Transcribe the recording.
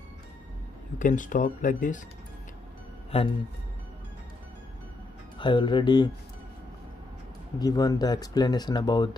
You can stop like this, and I already given the explanation about